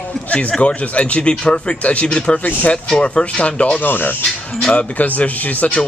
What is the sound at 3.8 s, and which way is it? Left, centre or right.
Speech, left.